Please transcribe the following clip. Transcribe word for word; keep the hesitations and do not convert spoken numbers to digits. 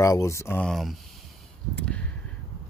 I was um.